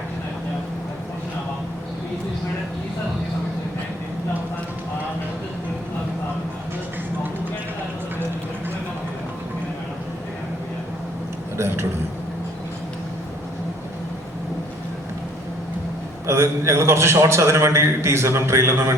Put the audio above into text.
ആയിരിക്കാം, പ്രൊഫഷൻ ആവാം. ഈ സിനിമയുടെ ടീസർ ഇറങ്ങിയ സമയത്ത് തന്നെ നെറ്റിൽ അവസാനം ആ നിലത്ത് തെറിക്കുന്ന സാധനം, അത് മമ്മൂക്കയുടെ ഡയറക്ടർ തന്നെ മതിയായിരുന്നു ഇങ്ങനെ വേണം ക്യാരക്ടർ ചെയ്യാൻ. ഡയറക്ടറോട്. അത് ഞങ്ങൾ കുറച്ച് ഷോർട്സ് അതിനു വേണ്ടി ടീസറിനും ട്രെയിലറിനും വേണ്ടി.